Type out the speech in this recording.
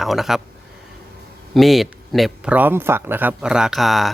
าวนะครับ มีดเหน็บพร้อมฝักนะครับ ราคา